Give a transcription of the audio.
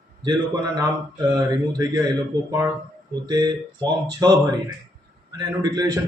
જે લોકોના નામ રિમૂવ થઈ ગયા એ લોકો પણ પોતે ફોર્મ 6 ભરીને અને એનું ડિક્લેરેશન.